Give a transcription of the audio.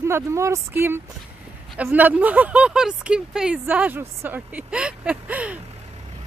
Nadmorskim pejzażu, sorry.